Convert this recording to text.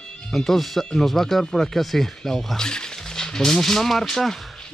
Entonces nos va a quedar por aquí así la hoja. Ponemos una marca.